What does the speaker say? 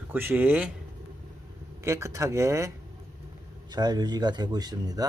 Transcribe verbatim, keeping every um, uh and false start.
수컷이 깨끗하게 잘 유지가 되고 있습니다.